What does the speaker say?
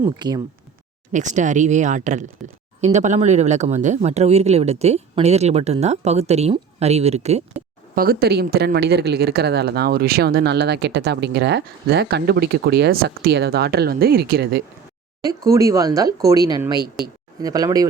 முக்கியம். நெக்ஸ்ட்டு, அறிவே ஆற்றல். இந்த பழமொழியோட விளக்கம் வந்து மற்ற உயிர்களை விடுத்து மனிதர்கள் மட்டும்தான் பகுத்தறியும் அறிவு இருக்குது. பகுத்தறியும் திறன் மனிதர்களுக்கு இருக்கிறதால தான் ஒரு விஷயம் வந்து நல்லதா கெட்டதா அப்படிங்கிறத கண்டுபிடிக்கக்கூடிய சக்தி, அதாவது ஆற்றல் வந்து இருக்கிறது. கூடி வாழ்ந்தால் கோடி நன்மை. இந்த பழமொழி.